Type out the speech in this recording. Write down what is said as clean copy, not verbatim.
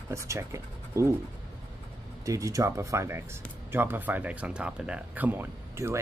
Let's check it. Ooh. Dude, you drop a 5X. Drop a 5X on top of that. Come on. Do it.